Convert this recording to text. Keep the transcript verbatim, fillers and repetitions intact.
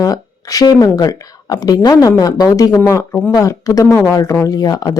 க்ஷேமங்கள் அப்படின்னா நம்ம பௌதிகமா ரொம்ப அற்புதமா வாழ்றோம் இல்லையா, அது.